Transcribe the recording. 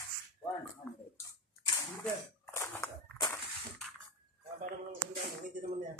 100. Hindi. Haba naman ang sandaan. Hindi naman yan.